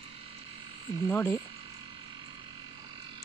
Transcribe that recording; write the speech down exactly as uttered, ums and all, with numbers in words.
ಇದು ನೋಡಿ.